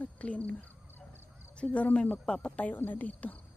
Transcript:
Na-claim na. Siguro may magpapatayo na dito.